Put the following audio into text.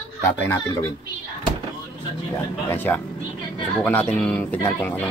Tatry natin gawin. Yan, yan siya. Subukan natin tignan kung ano.